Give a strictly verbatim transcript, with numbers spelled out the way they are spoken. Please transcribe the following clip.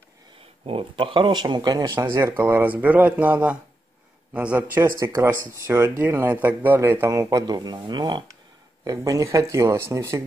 Вот. По-хорошему, конечно, зеркало разбирать надо, на запчасти красить все отдельно и так далее и тому подобное. Но как бы не хотелось, не всегда.